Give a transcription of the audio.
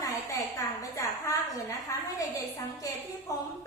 ไหนแตกต่างไปจากภาพอื่นนะคะ ให้เด็กๆสังเกตที่ผม